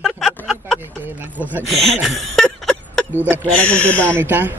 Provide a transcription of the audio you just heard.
Para que quede la cosa clara. Duda clara conserva la mitad.